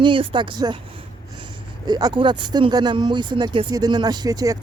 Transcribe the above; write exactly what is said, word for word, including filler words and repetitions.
Nie jest tak, że akurat z tym genem mój synek jest jedyny na świecie. Jak